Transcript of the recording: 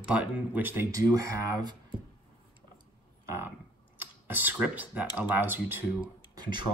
Button, which they do have a script that allows you to control.